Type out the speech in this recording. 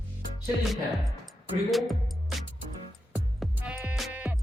실링팬, 그리고.